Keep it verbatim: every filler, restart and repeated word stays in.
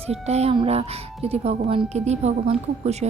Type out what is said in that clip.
সেটাই আমরা যদি ভগবানকে দিই, ভগবান খুব খুশি হয়।